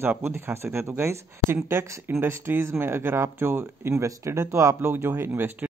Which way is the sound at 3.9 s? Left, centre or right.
Right.